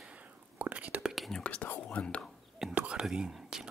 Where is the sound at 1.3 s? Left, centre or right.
Left.